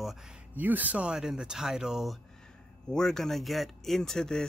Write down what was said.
You saw it in the title. We're gonna get into this.